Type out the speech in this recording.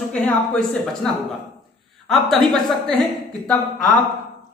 चुके हैं, आपको इससे बचना होगा। आप तभी बच सकते हैं कि तब आप।